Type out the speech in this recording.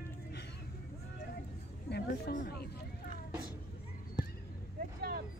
Number 5. Good job.